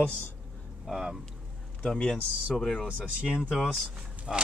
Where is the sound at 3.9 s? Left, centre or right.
Right.